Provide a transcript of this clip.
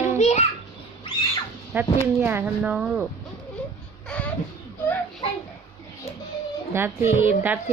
ทับทิมอย่าทำน้องลูก ทับทิมทับ